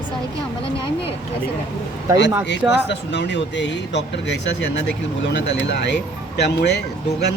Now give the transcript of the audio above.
आहे की आम्हाला न्याय मिळेल या सगळ्या. ताई, आज 1 मागच्या वाजता सुनावणी होते ही. डॉक्टर घैसास यांना देखील बोलवण्यात आलेलं आहे. त्यामुळे दोघांना.